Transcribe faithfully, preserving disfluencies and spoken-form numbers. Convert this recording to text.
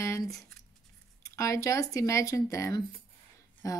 And I just imagined them uh,